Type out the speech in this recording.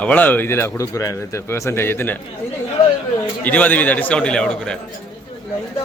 எவ்வளோ இதில் கொடுக்குறாரு? பெர்சன்டேஜ் எத்தனை? 20% டிஸ்கவுண்ட் இல்லை கொடுக்குறாரு. இந்த.